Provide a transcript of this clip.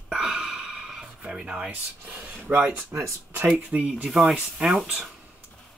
Very nice. Right, let's take the device out.